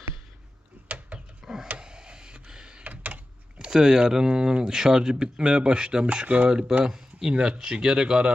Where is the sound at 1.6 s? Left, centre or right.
Right.